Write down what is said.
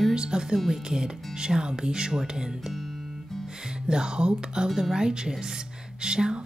Of the wicked shall be shortened. The hope of the righteous shall